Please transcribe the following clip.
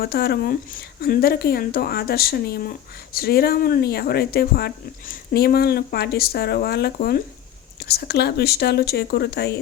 అవతారము అందరికీ ఎంతో ఆదర్శనీయము. శ్రీరాముని ఎవరైతే నియమాలను పాటిస్తారో వాళ్లకు సకల అభీష్టాలు చేకూరుతాయి.